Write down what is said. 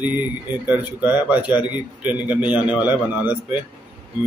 कर चुका है, अब आचार्य की ट्रेनिंग करने जाने वाला है बनारस पे।